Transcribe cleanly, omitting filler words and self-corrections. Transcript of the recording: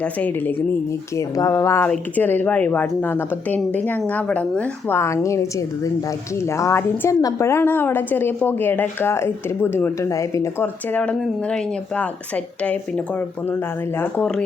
സൈഡിലേക്ക് നീങ്ങിക്കുകയായിരുന്നു. അപ്പോൾ വാവയ്ക്ക് ചെറിയൊരു വഴിപാടുണ്ടായിരുന്നു. അപ്പോൾ തെണ്ട് ഞങ്ങൾ അവിടെ നിന്ന് വാങ്ങിയാണ് ചെയ്തത്, ഉണ്ടാക്കിയില്ല. ആദ്യം ചെന്നപ്പോഴാണ് അവിടെ ചെറിയ പുകയുടെ ഒക്കെ ഇത്തിരി ബുദ്ധിമുട്ടുണ്ടായത്. പിന്നെ കുറച്ച് നേരം അവിടെ നിന്ന് കഴിഞ്ഞപ്പോൾ സെറ്റായി, പിന്നെ കുഴപ്പമൊന്നും ഉണ്ടായിരുന്നില്ല. കുറേ.